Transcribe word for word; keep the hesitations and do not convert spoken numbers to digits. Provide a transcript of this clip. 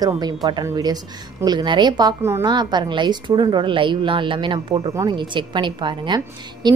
ரொம்ப important videos. உங்களுக்கு நிறைய பார்க்கணுன்னா பாருங்கள், லைவ் ஸ்டூடெண்ட்டோட லைவ்லாம் எல்லாமே நம்ம போட்டிருக்கோம், நீங்கள் செக் பண்ணி பாருங்கள்.